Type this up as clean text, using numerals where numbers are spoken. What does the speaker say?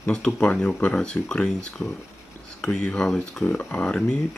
Наступальні операції Української Галицької армії.